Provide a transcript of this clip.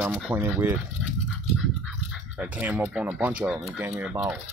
I'm acquainted with that came up on a bunch of them. He gave me about